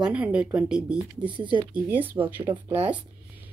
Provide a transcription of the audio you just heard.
120B. This is your EVS worksheet of class.